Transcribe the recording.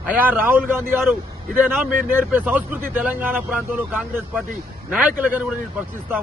అయా రాహుల్ గాంధీ గారు, ఇదేనా మీరు నేర్పే సంస్కృతి తెలంగాణ ప్రాంతంలో కాంగ్రెస్ పార్టీ నాయకులకని కూడా నేను ప్రశ్నిస్తా.